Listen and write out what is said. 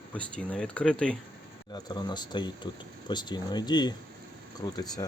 Постійно відкритий. Вентилятор у нас стоїть тут постійної дії, крутиться.